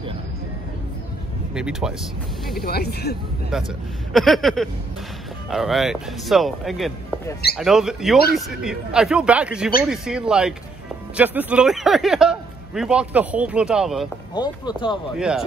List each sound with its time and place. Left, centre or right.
1.5 s a man's voice: centre
2.6 s speech: left
3.5 s a man's voice: centre
14.3 s speech: centre
15.1 s a man's voice: centre